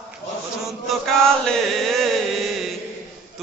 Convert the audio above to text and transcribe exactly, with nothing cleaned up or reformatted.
বসন্তকালে।